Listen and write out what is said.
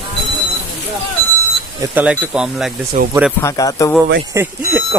এর তলায় একটু কম লাগতেছে, উপরে ফাঁকা, তবুও ভাই।